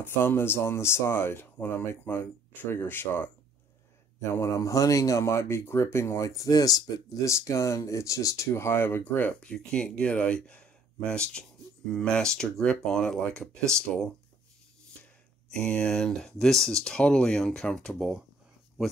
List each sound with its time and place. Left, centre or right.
0.0 s speech: left
4.2 s speech: left
7.2 s speech: left; by 14.1 s centre
15.5 s speech: centre